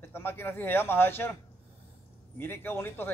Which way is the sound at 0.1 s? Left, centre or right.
Left.